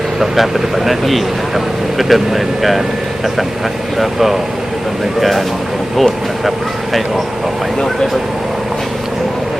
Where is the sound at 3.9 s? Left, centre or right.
Centre.